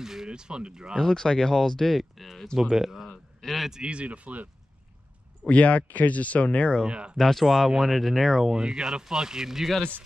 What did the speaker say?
Dude, it's fun to drive. It looks like it hauls dick. Yeah, it's fun to drive. A little bit. Yeah, it's easy to flip. Yeah, because it's so narrow. Yeah. That's why I wanted a narrow one. You got to